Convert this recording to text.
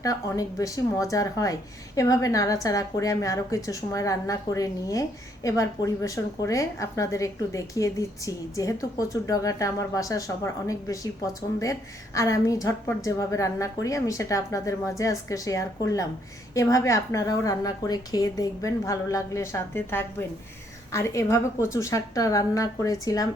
অনেক বেশি মজার হয়। এভাবে নাড়াচাড়া করে আমি আরও কিছু সময় রান্না করে নিয়ে এবার পরিবেশন করে আপনাদের একটু দেখিয়ে দিচ্ছি। যেহেতু কচুর ডগাটা আমার বাসার সবার অনেক বেশি পছন্দের, আর আমি ঝটপট যেভাবে রান্না করি আমি সেটা আপনাদের মাঝে আজকে শেয়ার করলাম। এভাবে আপনারাও রান্না করে খেয়ে দেখবেন, ভালো লাগলে সাথে থাকবেন। আর এভাবে কচু শাকটা রান্না করেছিলাম।